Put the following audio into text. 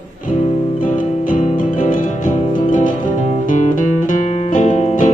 (no speech)